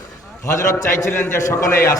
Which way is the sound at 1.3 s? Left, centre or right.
Left.